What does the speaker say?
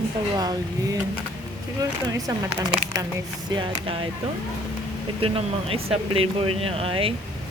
Tawagin. Siguro itong isa matamis-tamis yata ito. Ito namang isa, flavor niya ay